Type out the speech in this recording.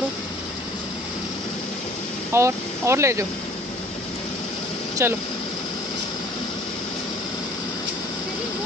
और ले जाओ, चलो।